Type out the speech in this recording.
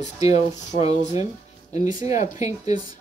It's still frozen. And you see how pink this